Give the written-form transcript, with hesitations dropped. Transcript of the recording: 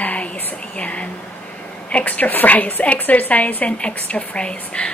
Ayan. Extra fries. Exercise and extra fries.